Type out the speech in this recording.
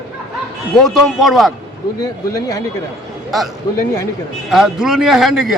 Gautam Parbag. Dulhania handicraft. Dulhania handicraft. Dulhania handicraft.